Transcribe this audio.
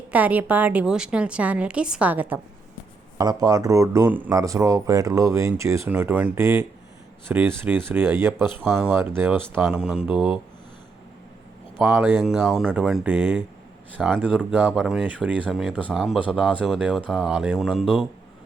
తార్యప devotional ఛానల్కి స్వాగతం. Alapadu road నరసరావుపేటలో వేయించేసినటువంటి Shri Shri Shri Ayyappa స్వామి వారి దేవస్థానమునందు ఉపాలయంగా ఉన్నటువంటి శాంతిదుర్గా పరమేశ్వరి సమేత సాంబ సదాశివ దేవత ఆలయమునందు.